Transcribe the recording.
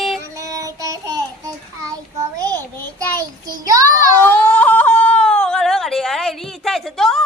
เลยแต่แท้แต่ไทยก็ไม่ไม่ใจจิโย โอ้ ก็เลิกอะไรอะไรนี่ใช่สะโด